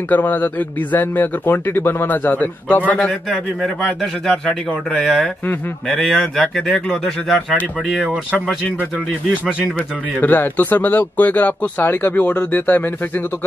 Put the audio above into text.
करवाना चाहते हो, एक डिजाइन में अगर क्वांटिटी बनवाना चाहते हैं तो आप बना देते हैं। अभी मेरे पास 10,000 साड़ी का ऑर्डर आया है, मेरे यहाँ जाके देख लो, 10,000 साड़ी पड़ी है और सब मशीन पे चल रही है, 20 मशीन पे चल रही है। राइट। तो सर मतलब कोई अगर आपको साड़ी का भी ऑर्डर देता है मैन्युफैक्चरिंग तो।